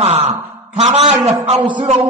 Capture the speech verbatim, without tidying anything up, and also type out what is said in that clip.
Kamaa yafcalu sida uu.